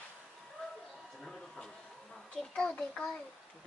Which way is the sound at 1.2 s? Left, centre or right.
Centre.